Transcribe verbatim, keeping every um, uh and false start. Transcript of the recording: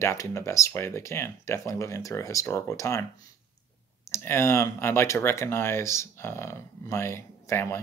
Adapting the best way they can. Definitely living through a historical time. Um, I'd like to recognize uh, my family.